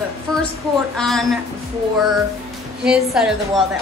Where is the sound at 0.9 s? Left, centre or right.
Centre.